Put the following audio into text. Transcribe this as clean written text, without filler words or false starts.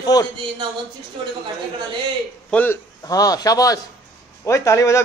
4. ಇನ್ನ 160 ಹೊಡಿಬೇಕು ಅಷ್ಟೇ ಕಣಲೇ. ಫುಲ್. हाँ, शाबाश। ओए, ताली बजा।